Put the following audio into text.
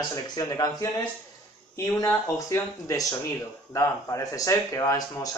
Selección de canciones y una opción de sonido. Parece ser que vamos a